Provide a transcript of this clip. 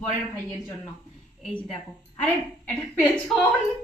বরের ভাইয়ের জন্য। এই যে দেখো, আরে এটা পেছন।